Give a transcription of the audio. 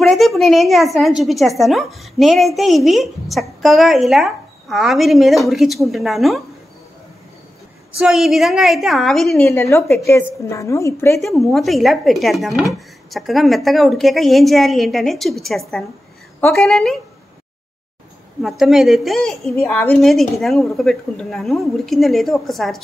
ఇప్పుడు నేను ఏం చేస్తానని చూపించేస్తాను. నేనైతే ఇవి చక్కగా ఇలా ఆవిరి మీద ఉడికించుకుంటున్నాను. సో ఈ విధంగా అయితే ఆవిరి నీళ్ళల్లో పెట్టేసుకున్నాను. ఇప్పుడైతే మూత ఇలా పెట్టేద్దాము. చక్కగా మెత్తగా ఉడికాక ఏం చేయాలి ఏంటనేది చూపించేస్తాను. ఓకేనండి. మొత్తం ఏదైతే ఇవి ఆవిరి మీద ఈ విధంగా ఉడకబెట్టుకుంటున్నాను. ఉడికిందో లేదో ఒక్కసారి.